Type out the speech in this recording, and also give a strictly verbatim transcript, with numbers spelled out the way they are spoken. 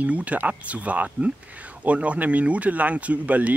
Minute abzuwarten und noch eine Minute lang zu überlegen,